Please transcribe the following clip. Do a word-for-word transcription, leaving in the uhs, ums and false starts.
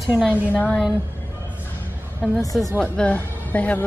two ninety-nine. And this is what the they have.